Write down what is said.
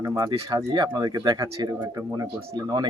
মাদি সাজিয়ে আপনাদেরকে দেখাচ্ছি, এরকম একটা মনে করছিলেন অনেক।